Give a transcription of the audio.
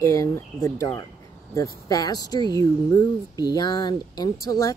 in the dark. The faster you move beyond intellect,